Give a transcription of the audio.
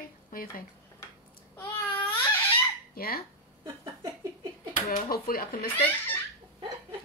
What do you think? Yeah? We're hopefully optimistic.